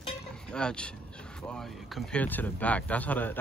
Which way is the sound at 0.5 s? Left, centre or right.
Centre.